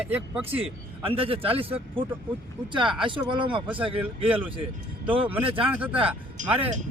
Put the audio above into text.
એક પક્ષી અંદાજે 40 ફૂટ ઊંચા આસોપાલવમાં ફસાઈ ગયેલું છે. તો મને જાણ થતાં મારે